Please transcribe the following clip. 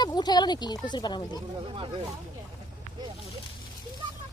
উঠে গেল নাকি কচুরি পানার মধ্যে?